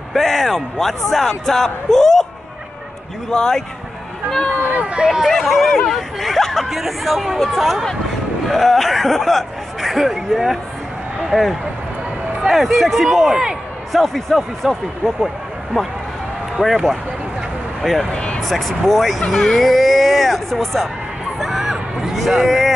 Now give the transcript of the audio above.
Bam! What's up, Top? Woo! You like? No! You get a selfie with Top? Yeah. Hey. Hey, sexy boy! Selfie, selfie, selfie. Real quick. Come on. Right here, boy. Oh, yeah. Sexy boy. Yeah. So what's up? Yeah.